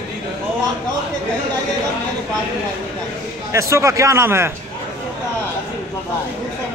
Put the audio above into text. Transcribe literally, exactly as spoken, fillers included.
और आप दौड़ के कहीं जाइएगा, मेरे पास ही आइएगा। एसओ का क्या नाम है?